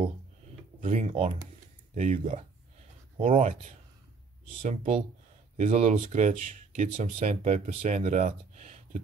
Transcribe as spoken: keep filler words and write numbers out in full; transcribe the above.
Ring on. There you go. All right, simple. There's a little scratch. Get some sandpaper, sand it out.